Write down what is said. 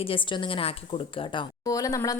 Just ഒന്ന് ഇങ്ങനെ ആക്കി കൊടുക്കുക കേട്ടോ. അതുപോലെ നമ്മൾ.